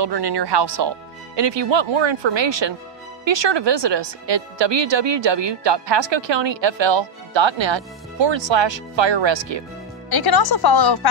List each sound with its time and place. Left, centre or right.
0.0 s speech: right
10.0 s speech: left